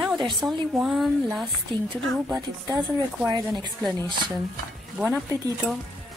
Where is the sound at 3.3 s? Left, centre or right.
Centre.